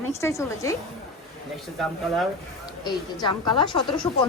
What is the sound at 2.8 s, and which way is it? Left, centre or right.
A woman's voice, centre.